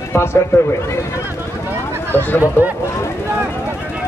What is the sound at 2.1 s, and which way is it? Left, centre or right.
Speech, left.